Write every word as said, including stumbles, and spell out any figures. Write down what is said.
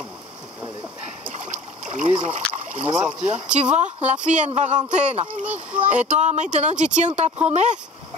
Allez. Louise, on va sortir. Tu vois, la fille, elle va rentrer là. Et toi, maintenant, tu tiens ta promesse.